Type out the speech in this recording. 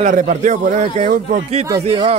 La repartió, por eso es que un poquito así llevaba.